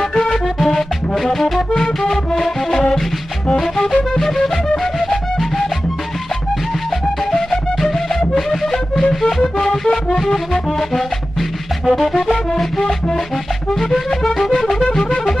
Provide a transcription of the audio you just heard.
(no speech)